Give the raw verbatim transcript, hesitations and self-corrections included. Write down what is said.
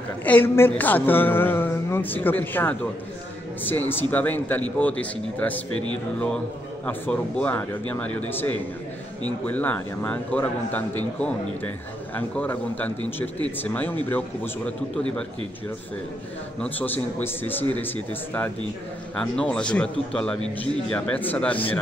E il mercato non si il capisce. Mercato si, si paventa l'ipotesi di trasferirlo al Foro Boario, a via Mario De Sena, in quell'area, ma ancora con tante incognite, ancora con tante incertezze. Ma io mi preoccupo soprattutto dei parcheggi, Raffaele. Non so se in queste sere siete stati a Nola, sì, soprattutto alla vigilia, Piazza d'Armi era